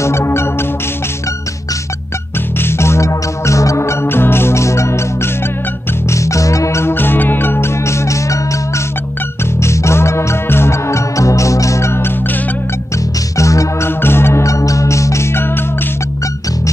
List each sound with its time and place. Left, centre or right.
0.0 s music: left
2.6 s music: left
13.4 s music: left
13.8 s music: left
15.3 s music: left